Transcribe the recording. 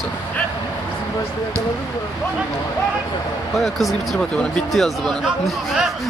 Bizim maçta yakaladın mı? Baya kız gibi trip atıyor bana. Bitti yazdı bana.